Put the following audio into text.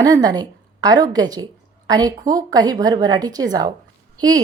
आनंदाने, आरोग्याचे आणि खूप काही भरभराटीचे जावो ही.